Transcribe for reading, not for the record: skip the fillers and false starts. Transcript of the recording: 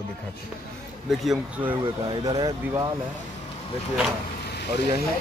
दिखाते हैं। देखिए हम सोए हुए कहाँ, इधर है दीवार है, देखिए यहाँ, और यहीं।